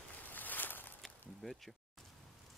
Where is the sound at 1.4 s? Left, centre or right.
Centre.